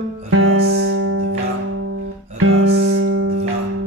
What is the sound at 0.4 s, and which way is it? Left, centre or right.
Music, right.